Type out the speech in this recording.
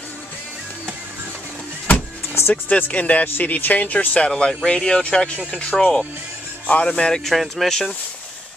6-disc in-dash CD changer, satellite radio, traction control, automatic transmission.